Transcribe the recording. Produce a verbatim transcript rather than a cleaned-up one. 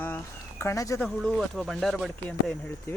ಕಣಜದ ಹುಳು ಅಥವಾ ಭಂಡಾರ ಬಡಕಿ ಅಂತ ಏನು ಹೇಳ್ತೀವಿ.